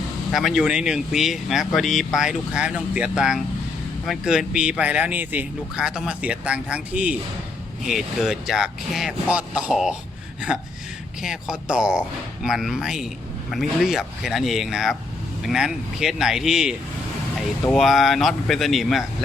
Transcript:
ถ้ามันอยู่ใน1ปีนะครับก็ดีไปลูกค้าไม่ต้องเสียตังค์ถ้ามันเกินปีไปแล้วนี่สิลูกค้าต้องมาเสียตังค์ทั้งที่ เหตุเกิดจากแค่ข้อต่อ แค่ข้อต่อมันไม่เรียบแค่นั้นเองนะครับ ดังนั้นเคสไหนที่ ไอตัวน็อตมันเป็นสนิมอะ